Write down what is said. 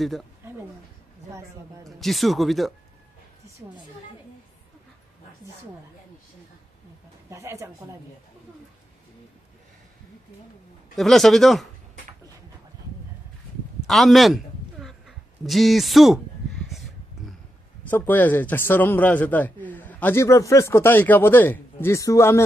Jisu kobi to. Ephale sabi to. Amen. Jisu. Sob koi ase, sorom pra ase tai. Aji pra fresh kotha hikabo de. Jisu, amen.